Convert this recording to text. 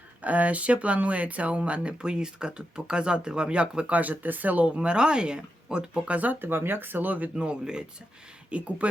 Ще планується у мене поїздка тут показати вам, як ви кажете, село вмирає. От показати вам, як село відновлюється. І купити.